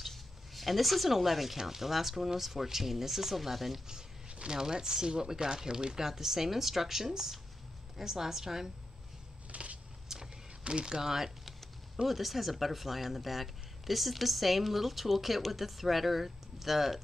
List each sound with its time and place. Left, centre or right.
0.0 s a sound: centre
1.6 s speech: centre
4.5 s speech: right
6.0 s speech: centre
9.5 s a sound: right
10.1 s vehicle: centre
10.6 s speech: right
10.9 s speech: centre